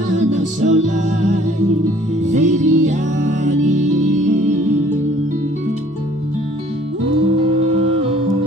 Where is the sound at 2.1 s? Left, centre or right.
Right.